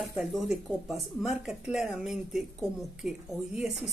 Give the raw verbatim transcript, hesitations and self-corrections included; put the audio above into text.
El dos de copas marca claramente como que hoy día sí.